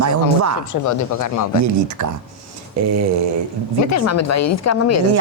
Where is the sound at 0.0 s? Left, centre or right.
Right.